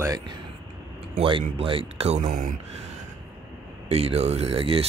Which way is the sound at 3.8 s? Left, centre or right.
Right.